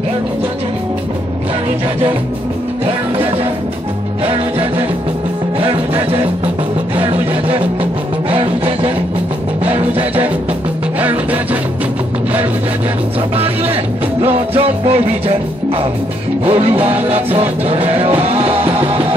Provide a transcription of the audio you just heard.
Ẹrù jẹjẹ, ẹrù jẹjẹ, ẹrù jẹjẹ, ẹrù jẹjẹ, ẹrù jẹjẹ, ẹrù jẹjẹ, ẹrù jẹjẹ, ẹrù jẹjẹ, ẹrù jẹjẹ, ẹrù jẹjẹ, ẹrù jẹjẹ. Tó bá rí bẹ́ẹ̀ lọ́jọ́ mórí jẹ, Olúwa látọ̀dọ̀ rẹ wá.